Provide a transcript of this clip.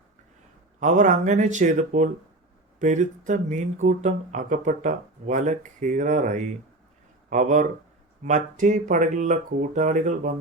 അവർ അങ്ങനെ ചെയ്തപ്പോൾ പെരുത്ത മീൻകൂട്ടം അകപ്പെട്ട വല കീറാറായി. അവർ മറ്റെ പടകിലുള്ള കൂട്ടാളികൾ.